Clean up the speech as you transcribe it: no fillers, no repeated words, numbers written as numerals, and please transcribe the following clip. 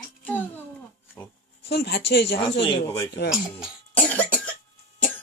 뜨거워. 손 받쳐야지, 한 아, 손 이거 손으로. 봐봐, 이렇게. 응.